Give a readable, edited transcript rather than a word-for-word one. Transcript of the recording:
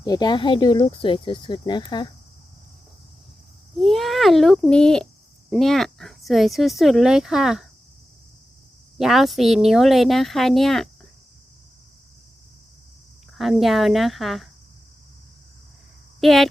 เดี๋ยวได้ให้ดูลูกสวยสุดๆนะคะ เนี่ยลูกนี้ เนี่ยสวยสุดๆเลยค่ะ ยาว4 นิ้วเลยนะคะเนี่ย ความยาวนะคะ แดด